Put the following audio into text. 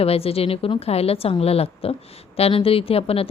ठेवायचं, जेणेकरून खायला चांगलं लागतं. त्यानंतर इथे आपण आता.